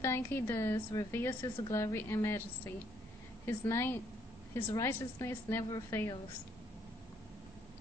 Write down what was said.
Everything he does reveals his glory and majesty. His righteousness never fails.